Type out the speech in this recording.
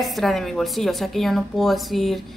Extra de mi bolsillo, o sea que yo no puedo decir.